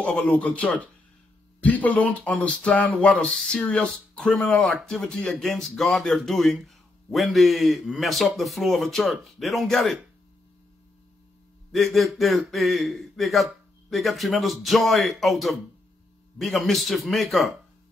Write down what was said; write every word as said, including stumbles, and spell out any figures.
Of a local church. People don't understand what a serious criminal activity against God they're doing when they mess up the flow of a church. They don't get it. They, they, they, they, they got, they get tremendous joy out of being a mischief maker.